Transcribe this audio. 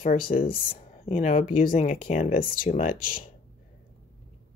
versus, you know, abusing a canvas too much.